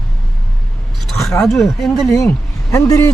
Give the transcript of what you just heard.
아주 핸들이.